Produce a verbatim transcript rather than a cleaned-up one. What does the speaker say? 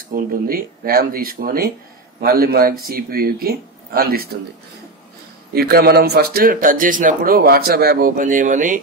తీసుకుంటుంది. ర్యామ్ తీసుకొని మళ్ళీ మనకి సిపియుకి అందిస్తుంది. ఇక్కడ మనం ఫస్ట్ టచ్ చేసినప్పుడు WhatsApp app open చేయమని.